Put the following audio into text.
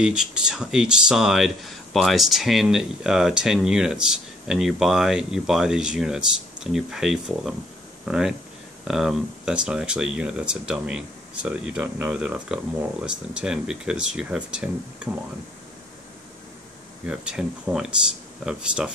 Each side buys 10 units, and you buy these units and you pay for them, right? That's not actually a unit, that's a dummy, so that you don't know that I've got more or less than 10, because you have 10, come on, you have 10 points of stuff.